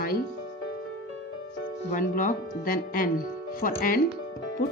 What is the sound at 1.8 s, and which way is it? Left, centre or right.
Music, left.